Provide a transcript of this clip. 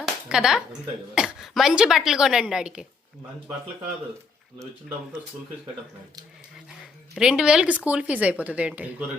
కదా. అంతే కదా. మంచి బట్టలు కొనండి ఆడికి. మంచి బట్టలు కాదు, నువ్వు ఇచ్చిన డబ్బులతో స్కూల్ ఫీజు కట్టేస్తున్నాను. 2000కి స్కూల్ ఫీజు అయిపోతుంది ఏంటి? ఇంకో.